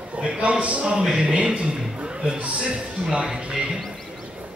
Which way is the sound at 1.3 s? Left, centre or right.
Right.